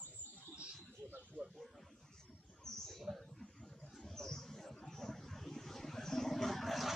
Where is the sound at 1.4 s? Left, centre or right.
Right.